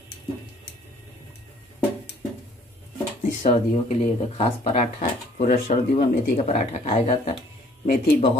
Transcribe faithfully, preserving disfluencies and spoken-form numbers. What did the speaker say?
इस सर्दियों के लिए तो खास पराठा है। पूरे सर्दियों में मेथी का पराठा खाया जाता है। मेथी बहुत।